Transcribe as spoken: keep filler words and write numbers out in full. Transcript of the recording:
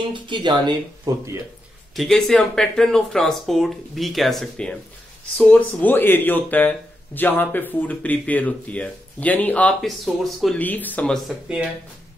की जानिब होती है। ठीक है, इसे हम pattern of transport भी कह सकते हैं। सोर्स वो एरिया होता है जहां पे फूड प्रिपेयर होती है, यानी आप इस सोर्स को लीफ समझ सकते हैं।